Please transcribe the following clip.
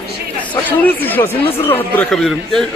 Saçmalıyorsun şu an. Seni nasıl rahat bırakabilirim? Yani.